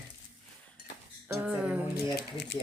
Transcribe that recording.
На церемонии открытия.